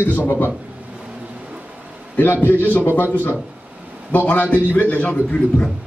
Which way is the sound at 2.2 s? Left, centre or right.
Left.